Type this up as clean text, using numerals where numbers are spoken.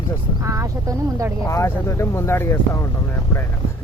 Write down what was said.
వస్తుంది. ఆ ఆశతోనే ముందడుగు. ఆశతోటి ముందడుగు వేస్తూ ఉంటాం ఎప్పుడైనా.